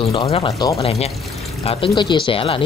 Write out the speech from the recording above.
Tương đối rất là tốt anh em nhé. Tuấn có chia sẻ là.